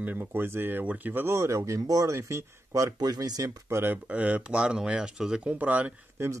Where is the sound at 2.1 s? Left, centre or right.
Right.